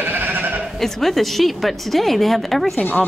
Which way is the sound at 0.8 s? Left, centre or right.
Centre.